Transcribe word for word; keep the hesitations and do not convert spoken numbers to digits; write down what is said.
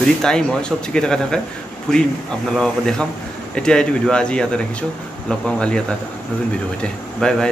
যদি টাইম হয়, চব ঠিকে থাকে থাকে ফুৰিম, আপোনালোককো দেখাম। এতিয়া এইটো ভিডিঅ' আজি ইয়াতে ৰাখিছোঁ। লগ পাম কালি এটা নতুন ভিডিঅ'ৰ সৈতে। Bye bye.